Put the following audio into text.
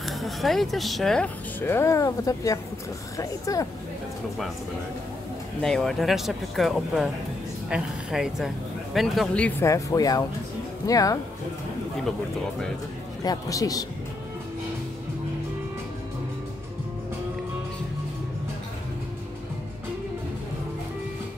Gegeten zeg. Zo, wat heb jij goed gegeten. Net genoeg water bij mij. Nee hoor, de rest heb ik op en gegeten. Ben ik toch lief hè, voor jou. Ja. Iemand moet het erop eten. Ja, precies.